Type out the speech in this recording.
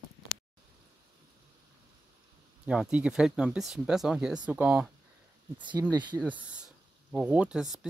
Ja, die gefällt mir ein bisschen besser. Hier ist sogar ein ziemliches rotes,